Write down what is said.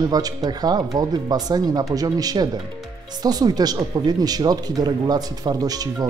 Utrzymywać pH wody w basenie na poziomie 7. Stosuj też odpowiednie środki do regulacji twardości wody.